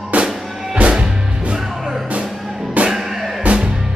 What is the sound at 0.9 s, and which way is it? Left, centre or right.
Music, right.